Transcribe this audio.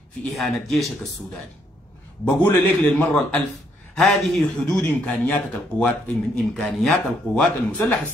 في إهانة جيشك السوداني. بقول لك للمرة الألف، هذه حدود إمكانياتك القوات، من إمكانيات القوات المسلحة.